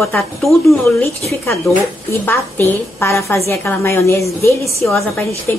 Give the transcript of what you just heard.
Botar tudo no liquidificador e bater para fazer aquela maionese deliciosa pra gente